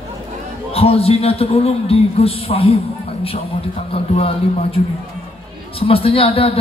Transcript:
Khazinatul Ulum di Gus Fahim, insya Allah di tanggal 25 Juni. Semestinya ada.